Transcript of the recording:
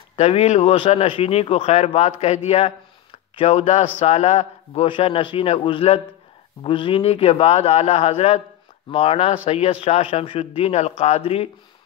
तवील गोशा नशीनी को खैर बात कह दिया। 14 साल गोशा नशीन उज़लत गुज़ीनी के बाद आला हज़रत मौलाना सैयद शाह शमसुद्दीन अल कादरी।